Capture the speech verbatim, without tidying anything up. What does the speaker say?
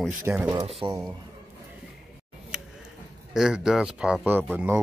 We scan it with our phone. It does pop up, but no.